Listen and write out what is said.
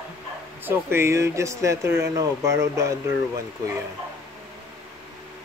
It's okay. You just let her, ano, borrow the other one, kuya.